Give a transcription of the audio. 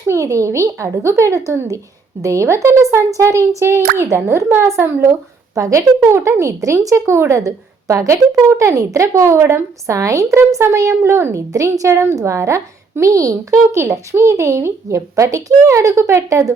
లక్ష్మీదేవి అడుగు పెడుతుంది. దేవతలు సంచరించే ఈ ధనుర్మాసంలో పగటిపూట నిద్రించకూడదు. పగటిపూట నిద్రపోవడం, సాయంత్రం సమయంలో నిద్రించడం ద్వారా మీ ఇంట్లోకి లక్ష్మీదేవి ఎప్పటికీ అడుగు పెట్టదు.